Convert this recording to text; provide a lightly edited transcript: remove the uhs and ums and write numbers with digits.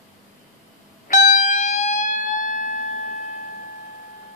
(no speech)